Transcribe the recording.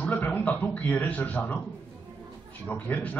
Le pregunta: ¿tú quieres ser sano? Si no quieres, nada.